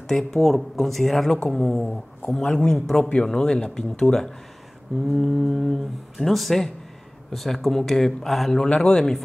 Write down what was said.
Por considerarlo como algo impropio, ¿no?, de la pintura. No sé, o sea, como que a lo largo de mi